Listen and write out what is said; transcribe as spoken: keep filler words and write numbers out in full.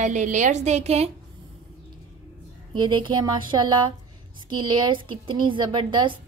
पहले लेयर्स देखें, ये देखें माशाल्लाह इसकी लेयर्स कितनी ज़बरदस्त।